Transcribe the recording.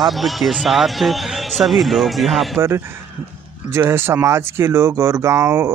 के साथ सभी लोग यहाँ पर जो है समाज के लोग और गांव।